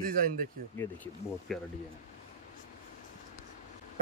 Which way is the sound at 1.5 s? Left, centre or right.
Centre.